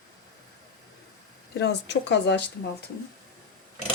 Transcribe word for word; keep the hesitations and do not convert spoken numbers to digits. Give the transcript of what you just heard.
Biraz çok az açtım altını.